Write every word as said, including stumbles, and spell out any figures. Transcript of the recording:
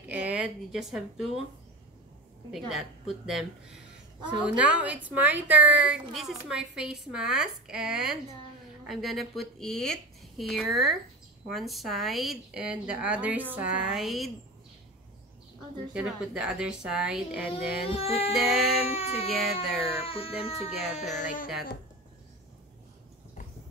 And you just have to like that, put them. So now it's my turn. This is my face mask, and I'm gonna put it here, one side and the other side. I'm gonna put the other side and then put them together. Put them together like that.